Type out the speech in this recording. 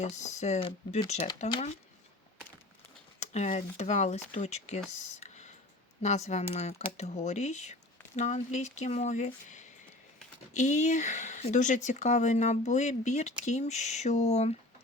З бюджетами, два листочки з назвами категорій на англійській мові. І дуже цікавий набір тим, що